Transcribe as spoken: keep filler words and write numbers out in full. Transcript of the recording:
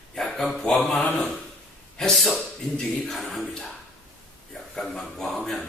약간 보완만 하면 HACCP 인증이 가능합니다. 약간만 보완하면.